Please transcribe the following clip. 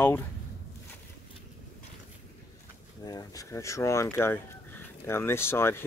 Old. Now I'm just going to try and go down this side.